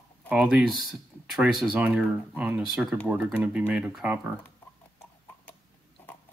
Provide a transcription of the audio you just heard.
All these traces on the circuit board are going to be made of copper.